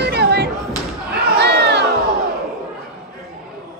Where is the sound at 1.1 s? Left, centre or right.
Right.